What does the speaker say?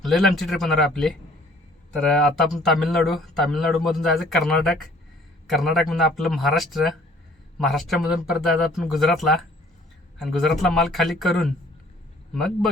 लय लांबची ट्रिप होणार आहे आपली. तर आता आपण तामिळनाडू, तामिळनाडूमधून जायचं कर्नाटक, कर्नाटकमधून आपलं महाराष्ट्र, महाराष्ट्रामधून परत जायचं आपण गुजरातला आणि गुजरातला माल खाली करून मग.